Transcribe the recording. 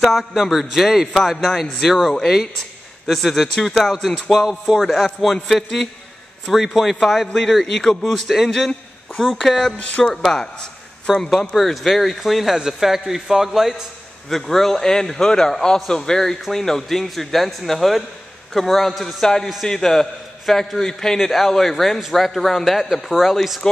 Stock number J5908. This is a 2012 Ford F-150, 3.5 liter EcoBoost engine, crew cab, short box. Front bumper is very clean, has the factory fog lights. The grille and hood are also very clean, no dings or dents in the hood. Come around to the side, you see the factory painted alloy rims wrapped around that, the Pirelli Score.